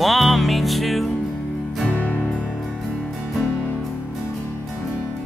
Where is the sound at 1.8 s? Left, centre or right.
Left.